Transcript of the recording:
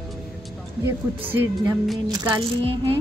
ये कुछ सीड हमने निकाल लिए हैं।